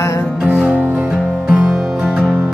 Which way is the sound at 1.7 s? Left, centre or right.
Centre.